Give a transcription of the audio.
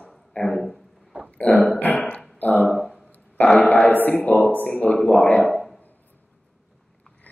and by a simple URL.